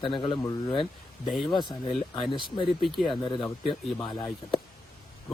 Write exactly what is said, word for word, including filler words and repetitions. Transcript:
പ്രാർത്ഥനകൾ മുഴുവൻ ദൈവസന്നിധിയിൽ അനുസ്മരിപ്പിക്കുക എന്നൊരു ദൗത്യം ഈ ബാലായിക്കുണ്ട്.